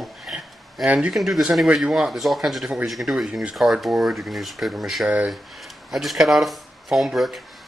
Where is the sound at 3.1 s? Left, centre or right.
Centre.